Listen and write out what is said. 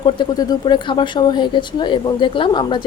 করতে করতে দুপুরে খাবার সময় হয়ে গেছিলো এবং দেখলাম আমরা।